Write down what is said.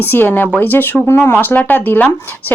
মিশিয়ে নেব। এই যে শুকনো মশলাটা দিলাম।